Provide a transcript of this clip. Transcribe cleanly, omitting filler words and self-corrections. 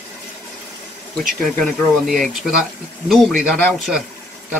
which are going to grow on the eggs. But that normally that outer